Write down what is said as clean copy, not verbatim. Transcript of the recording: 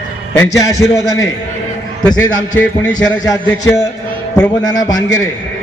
यांच्या आशीर्वादाने तसेच आमचे पुणे शहराचे अध्यक्ष प्रबोधनाना भानगिरे.